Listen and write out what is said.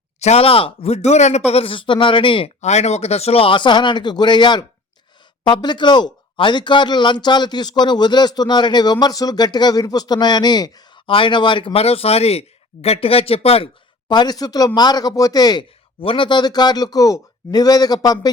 చాలా విడ్డూరాన్ని ప్రదర్శిస్తున్నారని ఆయన ఒక దశలో అసహనానికి గురయ్యారు. పబ్లిక్లో అధికారులు లంచాలు తీసుకొని వదిలేస్తున్నారనే విమర్శలు గట్టిగా వినిపిస్తున్నాయని ఆయన వారికి మరోసారి గట్టిగా చెప్పారు. పరిస్థితులు మారకపోతే ఉన్నతాధికారులకు నివేదిక పంపి.